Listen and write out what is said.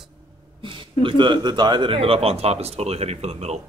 Like the die that ended up on top is totally heading for the middle.